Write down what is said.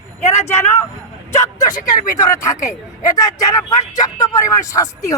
এরা যেন 14 শিকের ভিতরে থাকে, এদের যেন পর্যাপ্ত পরিমাণ শাস্তি।